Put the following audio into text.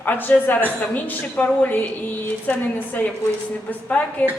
Адже зараз там інші паролі, і це не несе якоїсь небезпеки.